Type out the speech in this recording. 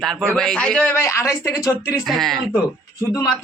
তারপর ভাই সাইজ হবে ভাই 28 থেকে 36 সাইজ পর্যন্ত, শুধুমাত্র।